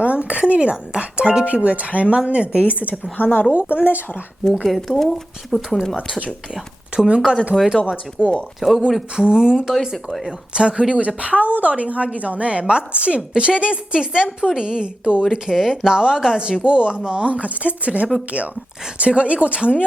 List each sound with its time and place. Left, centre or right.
0.0 s a woman's voice: right
3.2 s speech: left
3.5 s a woman's voice: right
4.6 s speech: centre
6.9 s speech: right
8.2 s speech: left
8.6 s speech: centre
10.1 s a woman's voice: centre
10.5 s a woman's voice: centre